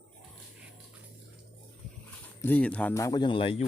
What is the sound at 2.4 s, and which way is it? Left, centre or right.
Speech, centre.